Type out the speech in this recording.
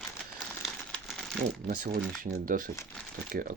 Ну, на сьогоднішній день досить таки.